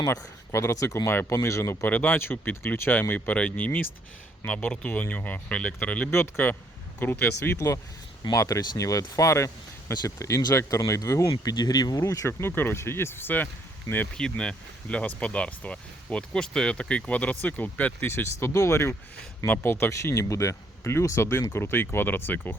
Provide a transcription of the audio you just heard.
Квадроцикл має понижену передачу, підключаємий передній міст. На борту у нього електролебедка, круте світло, матричні LED-фари, значить, інжекторний двигун, підігрів ручок. Ну, коротше, є все необхідне для господарства. От, коштує такий квадроцикл 5100 доларів. На Полтавщині буде плюс один крутий квадроцикл.